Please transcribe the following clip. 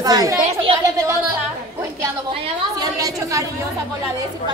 Siempre he hecho cariñosa con la Desi.